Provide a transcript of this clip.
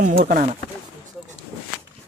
ಮೂರು ಕಣ.